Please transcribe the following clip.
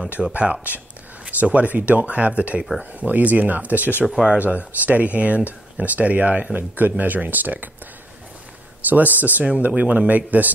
To a pouch. So what if you don't have the taper? Well, easy enough. This just requires a steady hand and a steady eye and a good measuring stick. So let's assume that we want to make this